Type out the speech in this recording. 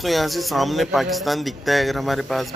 तो यहाँ से सामने पाकिस्तान दिखता है अगर हमारे पास।